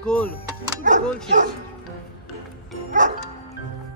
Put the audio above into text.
Girl. Good girl, Chelsea.